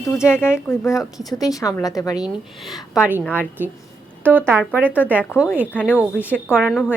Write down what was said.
দু জায়গায় কিছুতেই সামলাতে পারি না আর কি। তো তারপরে তো দেখো এখানে অভিষেক করানো হয়ে।